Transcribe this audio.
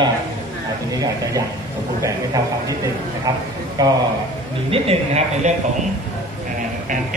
ตรงนี้ก็อาจจะยังสมบูรณ์แบบไม่เท่ากันนิดนึงนะครับ ก็มีนิดนึงนะครับในเรื่องของ การ